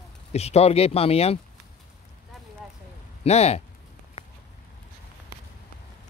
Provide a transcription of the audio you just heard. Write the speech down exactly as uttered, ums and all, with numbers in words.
És a targép már milyen? Semmi veszély. Ne!